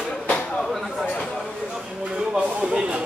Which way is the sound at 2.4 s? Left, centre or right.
Right.